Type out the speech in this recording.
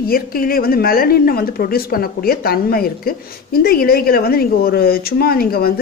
இயற்கையிலே வந்து மெலனினை வந்து ப்ரொடியூஸ் பண்ணக்கூடிய தன்மை இருக்குது. இந்த இலைகளை வந்து நீங்கள் ஒரு சும்மா நீங்கள் வந்து